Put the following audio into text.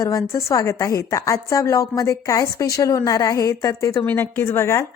सर्वांचं स्वागत आहे. तर आजचा ब्लॉगमध्ये काय स्पेशल होणार आहे तर ते तुम्ही नक्कीच बघाल.